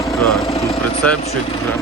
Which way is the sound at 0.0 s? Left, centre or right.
Centre.